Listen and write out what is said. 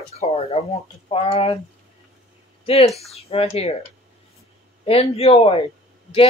Card. I want to find this right here. Enjoy.